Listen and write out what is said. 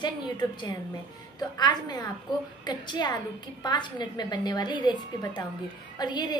YouTube channel में। तो आज मैं आपको कच्चे आलू की 5 मिनट में बनने वाली रेसिपी बताऊंगी और ये।